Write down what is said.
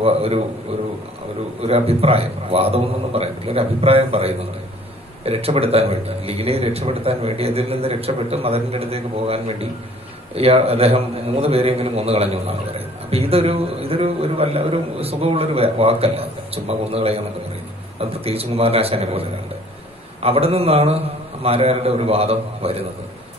ഒരു ഒരു ഒരു ഒരു അഭിപ്രായം, വാദമൊന്നും പറയാൻ പറ്റില്ല, ഒരു അഭിപ്രായം പറയുന്നുണ്ട്. രക്ഷപ്പെടുത്താൻ വേണ്ടി, ലീലയെ രക്ഷപ്പെടുത്താൻ വേണ്ടി, അതിൽ നിന്ന് രക്ഷപ്പെട്ട് മദനന്റെ അടുത്തേക്ക് പോകാൻ വേണ്ടി അദ്ദേഹം 3 പേരെങ്കിലും കൊന്നു കളഞ്ഞു എന്നാണ് പറയുന്നത്. അപ്പൊ ഇതൊരു ഒരു സുഖമുള്ളൊരു വാക്കല്ല, ചുമ്മാ കൊന്നു കളയാന്നൊക്കെ പറയുന്നത്. അത് പ്രത്യേകിച്ച് കുമാരനാശാനെ പോലെ ഒരാളുടെ. അവിടെ നിന്നാണ് മാരാരുടെ ഒരു വാദം വരുന്നത്.